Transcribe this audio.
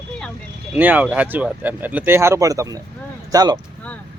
નહીં આવડે, સાચી વાત એમ. એટલે તે સારું પડે તમને. ચાલો. હા.